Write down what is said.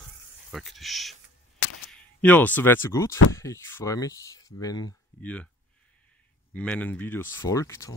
Praktisch. Ja, soweit so gut. Ich freue mich, wenn ihr meinen Videos folgt.